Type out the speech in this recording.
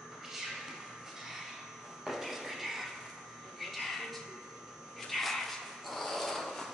You're dead. You're dead.